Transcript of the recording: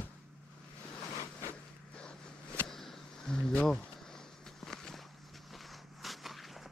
There we go.